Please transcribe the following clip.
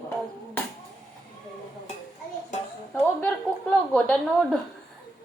Na-overcook lugod, an noodle.